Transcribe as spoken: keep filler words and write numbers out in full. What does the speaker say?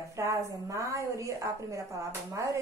Frase, a maioria, a primeira palavra, a maioria.